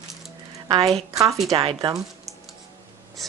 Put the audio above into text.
I coffee dyed them.